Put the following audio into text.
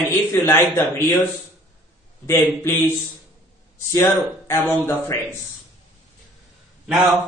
And if you like the videos, then please share among the friends. Now